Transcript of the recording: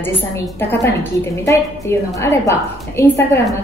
実際に行った方に聞いてみたいっていうのがあれば、インスタグラム。